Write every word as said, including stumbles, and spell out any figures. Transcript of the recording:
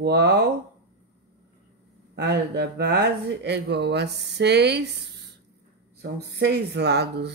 Igual, a área da base é igual a seis, são seis lados.